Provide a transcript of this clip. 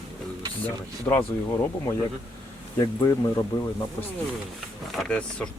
Да. Одразу його робимо, якби ми робили на пості. А де.